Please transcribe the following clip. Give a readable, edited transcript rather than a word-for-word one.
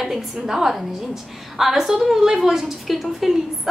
É bem em cima da hora, né, gente? Ah, mas todo mundo levou, gente, eu fiquei tão feliz.